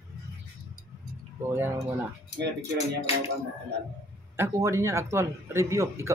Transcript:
So, yan muna. Ngayon, picture niya para matandaan. Ah, kuha din yan, actual review. Ikaw.